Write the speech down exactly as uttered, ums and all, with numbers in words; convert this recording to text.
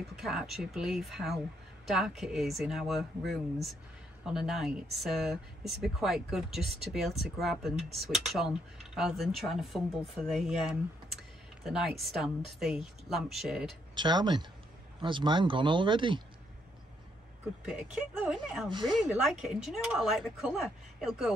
People can't actually believe how dark it is in our rooms on a night, so this would be quite good just to be able to grab and switch on rather than trying to fumble for the um, the nightstand, the lampshade. Charming. That's mine gone already. Good bit of kit though, isn't it? I really like it, and do you know what? I like the colour. It'll go